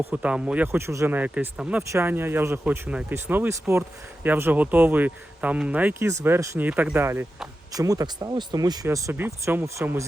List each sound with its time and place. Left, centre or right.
0.0 s speech: centre